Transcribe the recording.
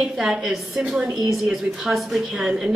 Make that as simple and easy as we possibly can and